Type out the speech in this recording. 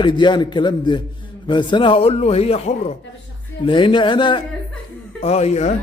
يعني الكلام ده، بس أنا هقول له هي حره، لأن أنا إيه.